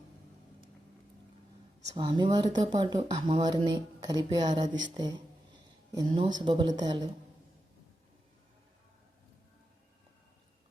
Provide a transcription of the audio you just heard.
స్వామివారితో పాటు అమ్మవారిని కలిపి ఆరాధిస్తే ఎన్నో శుభ ఫలితాలు.